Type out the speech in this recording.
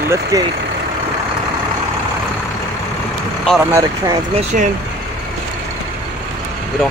Liftgate, automatic transmission. We don't